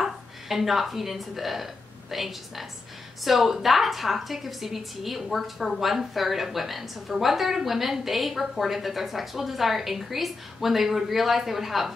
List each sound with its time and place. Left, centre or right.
0.0 s a woman's voice: centre